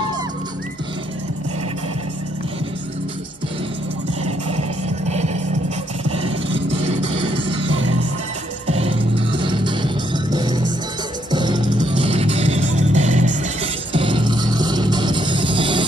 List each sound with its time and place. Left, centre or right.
4.6 s music: right
6.0 s vehicle: right
7.7 s music: right
8.6 s music: right